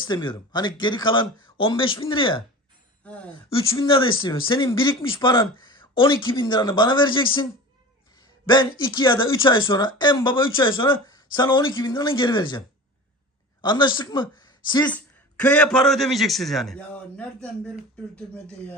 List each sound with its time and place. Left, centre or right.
0.0 s speech: centre
3.0 s speech: centre
3.5 s speech: centre
8.4 s speech: centre